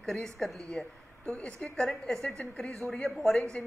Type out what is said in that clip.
Increase कर ली है। तो इसके current assets increase हो रही है, बोरिंग्स।